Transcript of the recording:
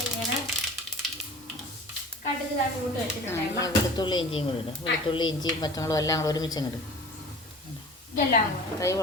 ഇങ്ങനെ കടുക് കൂട്ട് വെച്ചിട്ടുണ്ട്. വെളുത്തുള്ളി ഇഞ്ചിയും കൂടി ഇടും. വെളുത്തുള്ളി ഇഞ്ചിയും പച്ചമുളകും എല്ലാം കൂടെ ഒരുമിച്ചങ്ങ് ഇടും. ഇതെല്ലാം കൂടെ. കൈ.